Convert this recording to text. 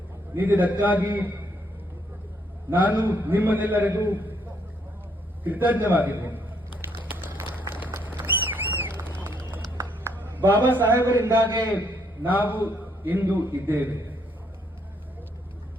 ನೀಡಿದ್ದಕ್ಕಾಗಿ ನಾನು ನಿಮ್ಮನ್ನೆಲ್ಲರಿಗೂ ಕೃತಜ್ಞವಾಗಿದ್ದೇನೆ. ಬಾಬಾ ಸಾಹೇಬರಿಂದಾಗೆ ನಾವು ಇಂದು ಇದ್ದೇವೆ.